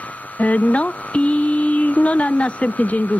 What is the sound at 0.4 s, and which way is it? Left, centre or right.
Speech, left.